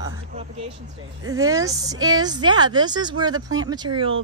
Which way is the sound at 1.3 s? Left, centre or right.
Centre.